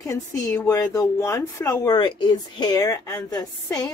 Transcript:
Can see where the one flower is here and the same